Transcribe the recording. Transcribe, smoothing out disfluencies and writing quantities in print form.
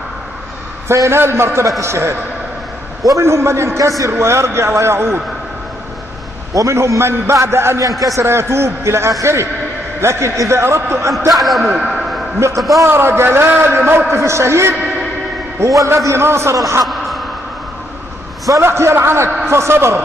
فينال مرتبة الشهادة. ومنهم من ينكسر ويرجع ويعود، ومنهم من بعد أن ينكسر يتوب إلى آخره. لكن إذا أردتم أن تعلموا مقدار جلال موقف الشهيد، هو الذي ناصر الحق فلقي العنت فصبر.